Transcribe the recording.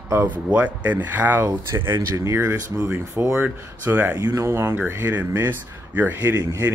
of what and how to engineer this moving forward so that you no longer hit and miss, you're hitting, hitting.